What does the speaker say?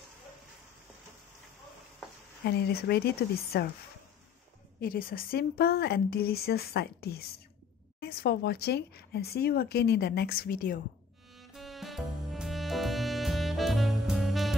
And it is ready to be served. It is a simple and delicious side dish. Thanks for watching and see you again in the next video.